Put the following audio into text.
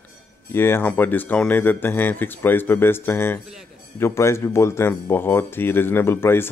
ये यहाँ पर डिस्काउंट नहीं देते हैं, फिक्स प्राइस पे बेचते हैं। जो प्राइस भी बोलते हैं बहुत ही रिजनेबल प्राइस।